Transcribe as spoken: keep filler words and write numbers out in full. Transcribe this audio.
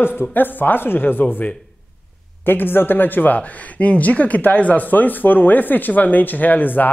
É fácil de resolver. O que que diz a alternativa A? Indica que tais ações foram efetivamente realizadas.